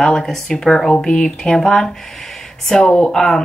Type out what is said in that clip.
Like a super OB tampon. So